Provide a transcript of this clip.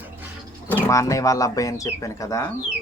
మా అన్నయ్య వాళ్ళ అబ్బాయి అని చెప్పాను కదా.